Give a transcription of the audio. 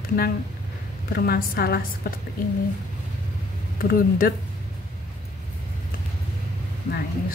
Benang bermasalah seperti ini, brundet. Nah, ini.